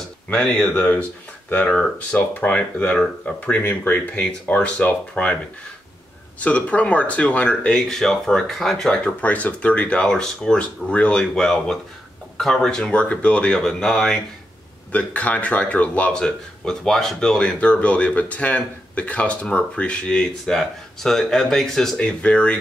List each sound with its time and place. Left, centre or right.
0.3 s speech: centre
6.4 s speech: centre
9.0 s speech: left
14.9 s speech: left